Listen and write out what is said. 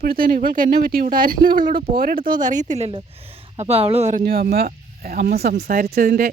അപ്പോഴത്തേനും ഇവൾക്ക് എന്നെ പറ്റി ഇവിടെ ആരെങ്കിലും ഇവളോട് പോരെടുത്തോ എന്ന് അറിയത്തില്ലല്ലോ. അപ്പോൾ അവൾ പറഞ്ഞു, അമ്മ സംസാരിച്ചതിന്റെ.